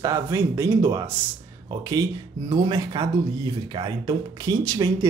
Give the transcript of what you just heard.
Está vendendo-as, ok? No Mercado Livre, cara. Então, quem tiver interesse